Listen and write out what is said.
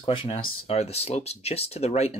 Question asks, are the slopes just to the right